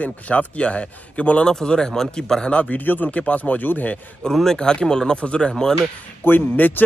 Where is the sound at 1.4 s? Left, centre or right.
Centre.